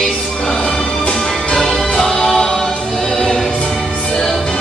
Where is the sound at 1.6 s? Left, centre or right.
Centre.